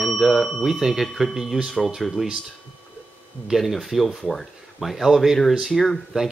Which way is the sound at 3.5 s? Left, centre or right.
Centre.